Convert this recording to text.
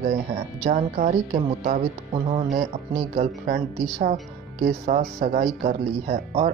गए हैं। जानकारी के मुताबिक उन्होंने अपनी गर्लफ्रेंड दिशा के साथ सगाई कर ली है और।